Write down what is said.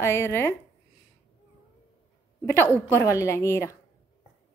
आए रे बेटा, ऊपर वाली लाइन ये रहा।